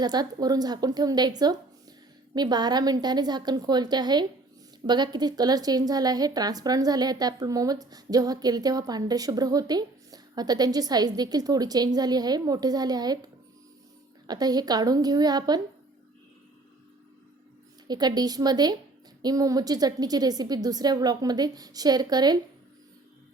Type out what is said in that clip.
जातात. वरून झाकून ठेवून द्यायचं. मी 12 मिनिटांनी झाकण खोलते आहे. बघा किती कलर चेंज झाला आहे, ट्रान्सपरंट झाले आहे. आपले मोमोज जेव्हा केले तेव्हा पांढरे शुभ्र होते. आता त्यांची साईज देखील थोडी चेंज झाली आहे, मोठे झाले आहेत. आता हे काढून घेऊया आपण एका डिशमध्ये. मी मोमोची चटणीची रेसिपी दुसऱ्या ब्लॉगमध्ये शेअर करेल.